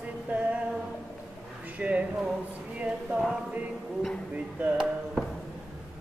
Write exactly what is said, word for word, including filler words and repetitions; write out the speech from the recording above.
Spasitel, všeho světa vykupitel.